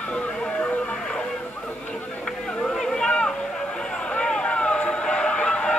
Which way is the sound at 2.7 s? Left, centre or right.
Centre.